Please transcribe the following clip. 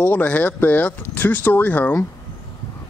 Full and a half bath, two-story home